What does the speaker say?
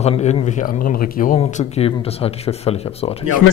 An irgendwelche anderen Regierungen zu geben, das halte ich für völlig absurd. Ich